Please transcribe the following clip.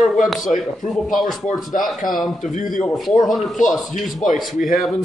Our website, approvalpowersports.com, to view the over 400 plus used bikes we have in